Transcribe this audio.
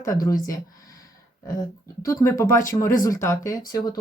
Друзі. Тут ми побачимо результати всього того.